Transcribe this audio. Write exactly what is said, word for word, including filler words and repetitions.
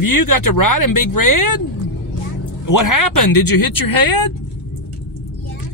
You got to ride in Big Red? Yeah. What happened? Did you hit your head? Yeah.